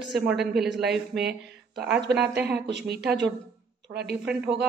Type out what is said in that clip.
से modern village life में। तो आज बनाते हैं कुछ मीठा जो थोड़ा डिफरेंट होगा।